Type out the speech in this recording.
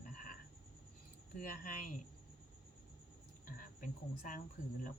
นะคะ เพื่อให้ เป็นโครงสร้างพื้นแล้ว